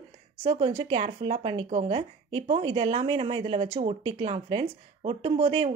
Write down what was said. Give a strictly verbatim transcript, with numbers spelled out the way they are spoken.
So கொஞ்சம் கேர்ஃபுல்லாக பண்ணிக்கோங்க. இப்போ இதெல்லாமே நம்ம இதில் வச்சு ஒட்டிக்கலாம் ஃப்ரெண்ட்ஸ். ஒட்டும் போதே.